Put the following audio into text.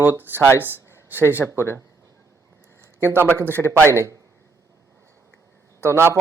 Growth size সেই হিসাব করে, কিন্তু আমরা কিন্তু সেটি পাই নাই। তো না।